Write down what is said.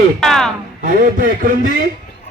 అయోధ్య ఎక్కడుంది?